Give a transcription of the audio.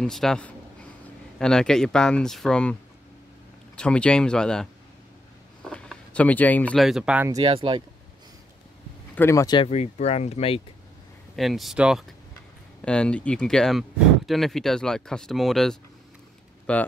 And stuff. And get your bands from Tommy James right there. Tommy James, loads of bands. He has like pretty much every brand make in stock, and you can get them. I don't know if he does like custom orders, but